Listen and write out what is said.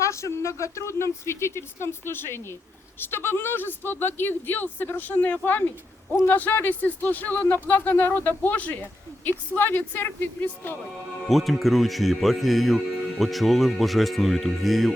Вашем многотрудном святительском служении, чтобы множество благих дел, совершенные вами, умножались и служило на благо народа Божия и к славе Церкви Христовой. Потім, керуючи єпархією, очолив божественну літургію.